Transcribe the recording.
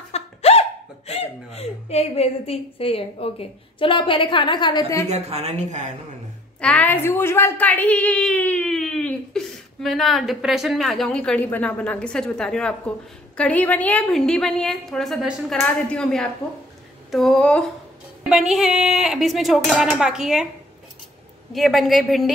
पक्का करने वाला हूँ। एक बेइज्जती सही है। ओके चलो आप पहले खाना खा लेते हैं। क्या खाना नहीं खाया ना मैंने, एज यूजुअल कढ़ी। मैं ना डिप्रेशन में आ जाऊंगी कढ़ी बना बना के, सच बता रही हूँ आपको। कढ़ी बनी है, भिंडी बनी है, थोड़ा सा दर्शन करा देती हूँ अभी आपको। तो बनी है, अभी इसमें छोंक लगाना बाकी है। ये बन गई भिंडी।